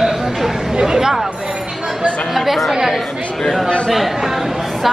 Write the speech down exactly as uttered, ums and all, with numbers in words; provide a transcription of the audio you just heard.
Y'all bad. My best friend got it.